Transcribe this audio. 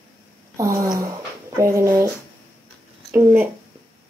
Dragonite.